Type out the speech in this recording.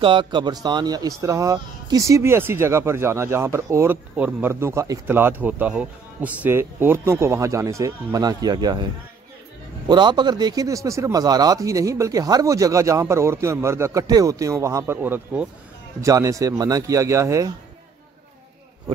का कब्रिस्तान या इस तरह किसी भी ऐसी जगह पर जाना जहाँ पर औरत और मर्दों का इख्तिलात होता हो, उससे औरतों को वहाँ जाने से मना किया गया है। और आप अगर देखें तो इसमें सिर्फ मज़ारात ही नहीं बल्कि हर वो जगह जहाँ पर औरतें और मर्द इकट्ठे होते हों वहाँ पर औरत को जाने से मना किया गया है। और